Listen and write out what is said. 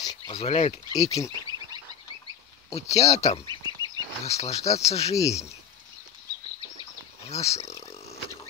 Позволяют этим утятам наслаждаться жизнью. У нас.